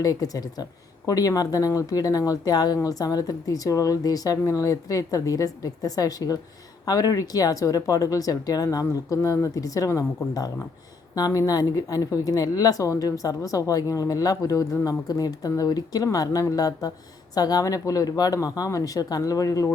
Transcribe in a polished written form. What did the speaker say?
യൊക്കെ ചരിത്രം. കൊടിയ മർദ്ദനങ്ങൾ, പീഡനങ്ങൾ, ത്യാഗങ്ങൾ, സമരത്തിൽ തീച്ചൂളകൾ, ദേശാഭിമാനികൾ, എത്രയെത്ര ധീര രക്തസാക്ഷികൾ. അവരൊഴുക്കിയ ആ ചോരപ്പാടുകൾ ചവിട്ടിയാണ് നാം നിൽക്കുന്നതെന്ന തിരിച്ചറിവ് നമുക്കുണ്ടാകണം. നാം ഇന്ന് അനുഭവിക്കുന്ന എല്ലാ സ്വാതന്ത്ര്യവും സർവ്വ സൗഭാഗ്യങ്ങളും എല്ലാ പുരോഗതിയും നമുക്ക് നേടിത്തന്നത് ഒരിക്കലും മരണമില്ലാത്ത സഖാവിനെ പോലെ ഒരുപാട് മഹാമനുഷ്യർ കനൽ വഴികളിലൂടെ.